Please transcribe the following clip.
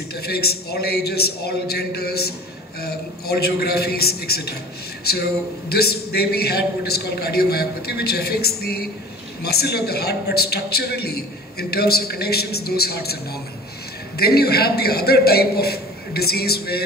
It affects all ages, all genders, all geographies, etc. So this baby had what is called cardiomyopathy, which affects the muscle of the heart, but structurally, in terms of connections, those hearts are normal. Then you have the other type of disease where